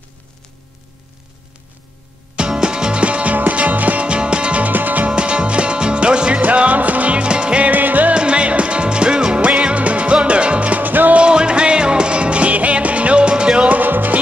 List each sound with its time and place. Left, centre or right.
2.6 s music: right
3.0 s music: right
4.0 s music: right
4.6 s music: right
5.0 s music: right
6.4 s music: right
7.2 s music: right
7.6 s music: right
8.1 s music: right
9.8 s music: right
10.8 s music: right
11.1 s music: right
12.5 s music: right
13.7 s music: right